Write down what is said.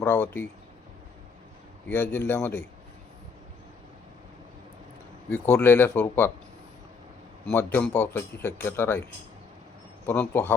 अमरावती या जिल्ह्यामध्ये विखुरलेल्या स्वरूपात मध्यम पावसाची शक्यता राहील. परंतु.